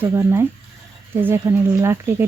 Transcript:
বানায়। তো যেখানে লাকড়ি।